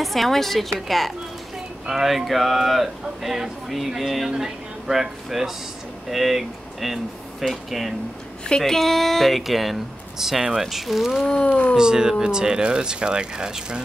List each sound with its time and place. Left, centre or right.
0.0 s speech: centre
8.5 s speech: centre
11.4 s speech: left
11.7 s speech: centre